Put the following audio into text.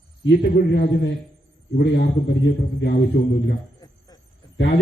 ഈറ്റക്കുഴി രാജനെ ഇവിടെ ആർക്കും പരിചയപ്പെടുത്തേണ്ട ആവശ്യമൊന്നുമില്ല.